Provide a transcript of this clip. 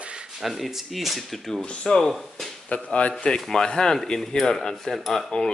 And it's easy to do so that I take my hand in here and then I only